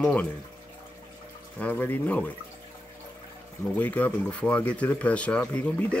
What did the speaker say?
Morning. I already know it. I'm gonna wake up and before I get to the pet shop, he gonna be dead.